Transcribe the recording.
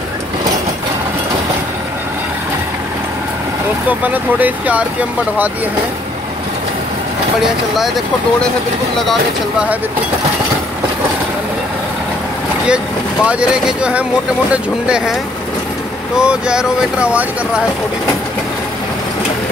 दोस्तों मैंने थोड़े इसके RPM बढ़वा दिए हैं, बढ़िया चल रहा है। देखो डोड़े से बिल्कुल लगा के चल रहा है बिल्कुल। ये बाजरे के जो है मोटे मोटे झुंडे हैं, तो जायरोवेटर आवाज़ कर रहा है थोड़ी सी।